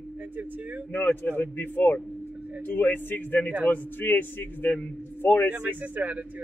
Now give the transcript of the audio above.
Pentium 2? No, it was like before. Okay. 286, then it was 386, then 486. Yeah, my sister had a 2.